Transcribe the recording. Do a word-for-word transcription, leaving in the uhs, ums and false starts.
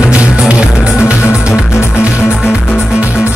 (no speech)